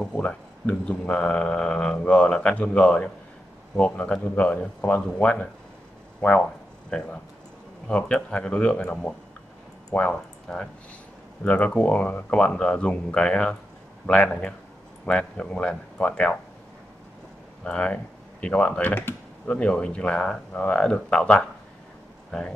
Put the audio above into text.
Công cụ này đừng dùng G là Ctrl G nhé, gộp là Ctrl G nhé. Các bạn dùng weld này, weld này để mà hợp nhất hai cái đối tượng này là một, weld này. Đấy. Giờ các bạn dùng cái blend này nhé, blend, hiệu ứng blend này, các bạn kéo. Đấy, thì các bạn thấy đây, rất nhiều hình chiếc lá nó đã được tạo ra. Đấy.